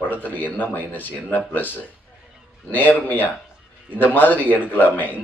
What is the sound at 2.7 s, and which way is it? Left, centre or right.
Speech, left.